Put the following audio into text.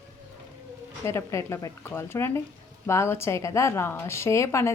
వేరే ప్లేట్లో పెట్టుకోవాలి. చూడండి బాగా వచ్చాయి కదా. షేప్ అనేది.